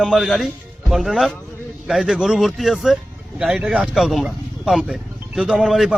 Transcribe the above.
Number গাড়ি container, গাড়িতে গরু ভর্তি আছে, গাড়িটাকে আটকাও তোমরা পাম্পে, যেহেতু আমার বাড়ি।